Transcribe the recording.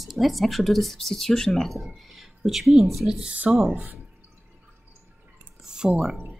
Let's actually do the substitution method, which means let's solve for.